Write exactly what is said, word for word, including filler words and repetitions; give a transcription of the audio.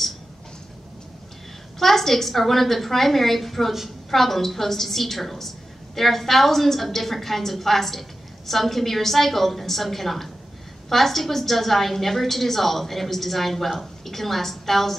Plastics are one of the primary pro- problems posed to sea turtles. There are thousands of different kinds of plastic. Some can be recycled and some cannot. Plastic was designed never to dissolve, and it was designed well. It can last thousands.